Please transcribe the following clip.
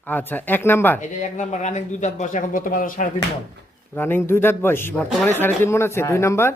আচ্ছা, এক নাম্বার। এটা এক নাম্বার, রানিং দুই দাঁত বসে, এখন বর্তমানে 3.5 মণ। রানিং দুই দাঁত বয়স, বর্তমানে 3.5 মণ আছে। দুই নাম্বার।